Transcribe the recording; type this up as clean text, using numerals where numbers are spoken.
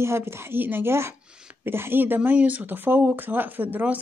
بتحقيق نجاح، بتحقيق تميز وتفوق سواء في الدراسة.